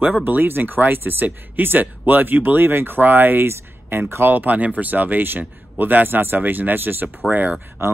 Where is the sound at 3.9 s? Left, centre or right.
Right.